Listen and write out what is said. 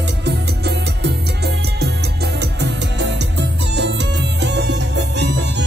(no speech)